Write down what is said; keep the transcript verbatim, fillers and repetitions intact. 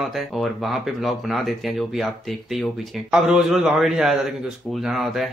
होता है और वहाँ पे व्लॉग बना देते हैं, जो भी आप देखते ही हो पीछे। अब रोज रोज वहाँ पे नहीं जाया जाता क्योंकि स्कूल जाना होता है।